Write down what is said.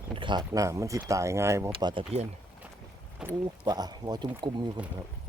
มันขาดน้ำมันสิตายง่ายบ่ปลาตะเพียน โอ้ปลาว่าจุ่มกุ้มอยู่พุ่นครับ